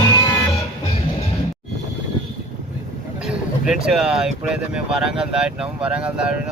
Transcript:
Friends, ఇప్పుడైతే మేము వరంగల్ దాటినాం. వరంగల్ దాటిన.